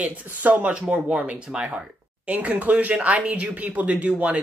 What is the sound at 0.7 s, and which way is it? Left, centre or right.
Speech, right.